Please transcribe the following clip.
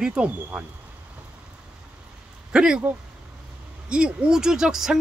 우리도 무한이다. 그리고 이 우주적